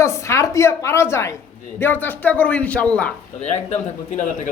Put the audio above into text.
ছাড় দিয়ে পারা যায় দেওয়ার চেষ্টা করবো ইনশাল্লাহ। তবে একদম থাকবো 3000 টাকা।